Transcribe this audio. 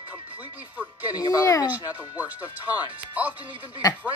Completely forgetting about her mission at the worst of times, often even befriending.